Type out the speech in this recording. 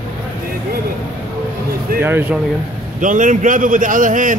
Gary's running in. Don't let him grab it with the other hand.